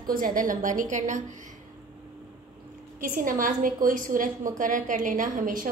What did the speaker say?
को ज़्यादा लंबा नहीं करना। किसी नमाज में कोई सूरत मुकर्रर कर लेना हमेशा।